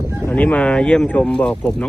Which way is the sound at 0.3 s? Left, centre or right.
Centre.